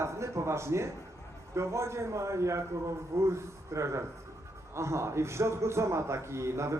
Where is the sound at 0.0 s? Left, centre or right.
Right.